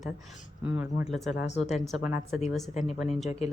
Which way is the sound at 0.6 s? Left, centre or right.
Centre.